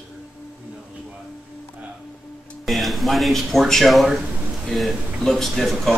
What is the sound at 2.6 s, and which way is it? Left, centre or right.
Speech, centre.